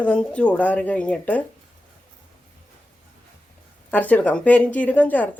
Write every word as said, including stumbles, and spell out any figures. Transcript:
ഇതൊന്ന് ചൂടാറി കഴിഞ്ഞിട്ട് അരച്ചെടുക്കാം. പെരുംജീരകം ചേർത്ത്.